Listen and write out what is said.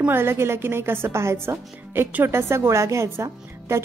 मळलं गेलं की नाही कसं पाहायचं, एक छोटासा गोळा घ्यायचा, त्या